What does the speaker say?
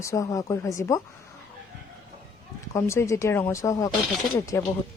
হোৱাকৈ ভাজিব। কম জুইত যেতিয়া ৰঙচুৱা হোৱাকৈ ভাজে, তেতিয়া বহুত।